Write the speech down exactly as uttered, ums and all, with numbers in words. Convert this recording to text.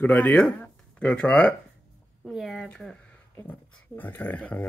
Good idea? Go try it? Yeah, but it's Okay, I'm gonna.